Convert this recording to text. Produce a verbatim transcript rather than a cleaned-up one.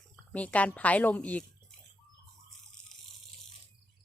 มีการผายลมอีก